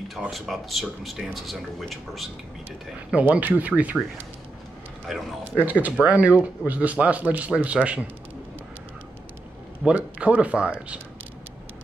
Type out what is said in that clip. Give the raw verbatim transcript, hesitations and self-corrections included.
Talks about the circumstances under which a person can be detained. No, one two three three. I don't know. It's, it's brand new. It was this last legislative session. What it codifies.